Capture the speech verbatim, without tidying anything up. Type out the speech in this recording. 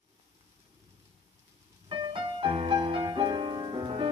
(no speech)